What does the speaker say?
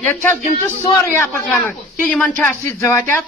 ییٚتہِ چھِ یِم چھِ سورُے اَپُز وَنان کہِ یِمن چھِ اَسہِ سۭتۍ ذٲتیات۔